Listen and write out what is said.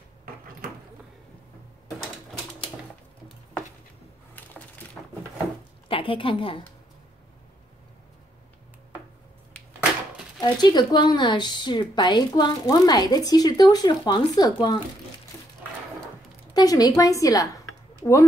打开看看。这个光呢是白光，我买的其实都是黄色光，但是没关系了，我。